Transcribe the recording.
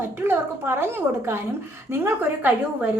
മറ്റുള്ളവർക്ക് പറഞ്ഞു കൊടുക്കാനും നിങ്ങൾക്കൊരു കഴിവ് വരും.